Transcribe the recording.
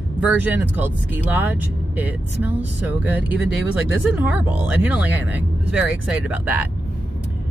Version. It's called Ski Lodge. It smells so good. Even Dave was like, this isn't horrible. And he don't like anything. I was very excited about that.